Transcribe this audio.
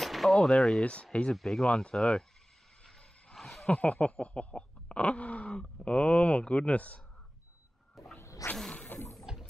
Oh, there he is. He's a big one too. Oh my goodness.